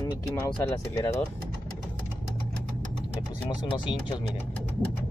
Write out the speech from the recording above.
Mickey Mouse al acelerador. Le pusimos unos hinchos, miren.